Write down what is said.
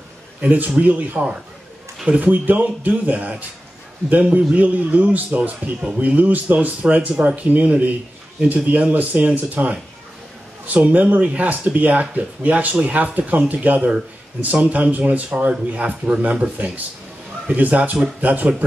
And it's really hard. But if we don't do that, then we really lose those people. We lose those threads of our community into the endless sands of time. So memory has to be active. We actually have to come together, and sometimes when it's hard, we have to remember things, because that's what.